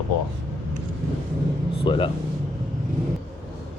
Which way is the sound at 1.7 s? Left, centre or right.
Centre.